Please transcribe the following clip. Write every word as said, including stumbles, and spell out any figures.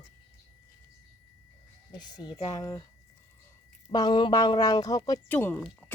ได้สี่รัง บางบางรังเขาก็จุ่ม